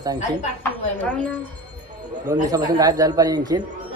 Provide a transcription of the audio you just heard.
आणखी 2 दिवसापासून गायब झालं पाणी आणखीन.